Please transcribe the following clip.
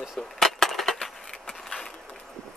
Nicht so.